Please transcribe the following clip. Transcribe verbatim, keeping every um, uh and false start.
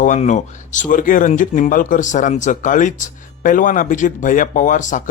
भावांनो, स्वर्गीय रणजित निंबाळकर सरांचं काळीज, पैलवान अभिजित भैया पवार साखर.